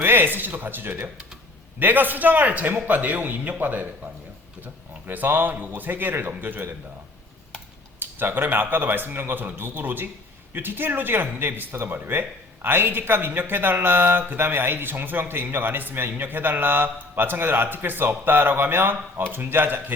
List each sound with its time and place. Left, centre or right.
0.0 s a man's voice: right
7.9 s a man's voice: right